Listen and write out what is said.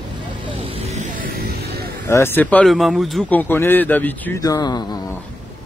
C'est pas le Mamoudzou qu'on connaît d'habitude, hein.